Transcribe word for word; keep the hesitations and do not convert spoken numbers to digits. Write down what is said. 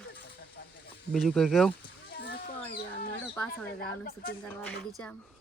બીજું કંઈ કેવું? બીજું કોઈ જવાનું, હેડો પાછળ જવાનું શૂટિંગ કરવા બગીચામાં.